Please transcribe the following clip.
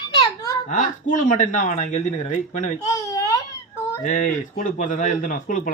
ஸ்கூலுக்கு மட்டும் என்ன வேணாம், இங்கே எழுதினுக்கிற வை பண்ண வை. ஏய், ஸ்கூலுக்கு போகிறதா தான் எழுதணும். ஸ்கூலுக்கு.